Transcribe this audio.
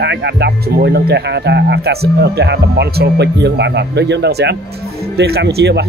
អាច adapt ជាមួយនឹងគេហៅថាអាកាសគេហៅតំបន់ត្រូពិចយើងបានអត់?ដូចយើងដឹងស្រាប់ប្រទេសកម្ពុជារបស់